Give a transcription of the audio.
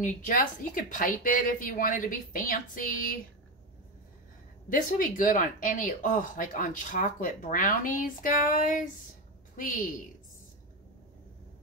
You could pipe it if you wanted to be fancy. This would be good on any, oh, like on chocolate brownies, guys. Please.